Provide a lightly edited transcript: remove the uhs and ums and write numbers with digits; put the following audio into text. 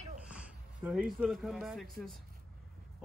So he's gonna come back. Sixes.